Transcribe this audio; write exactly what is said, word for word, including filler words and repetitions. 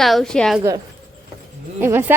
આવશે આગળ એમાં.